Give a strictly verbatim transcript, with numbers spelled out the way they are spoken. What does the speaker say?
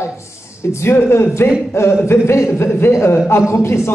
Dieu euh, veut, euh, veut- veut- veut- veut, euh, accomplir son.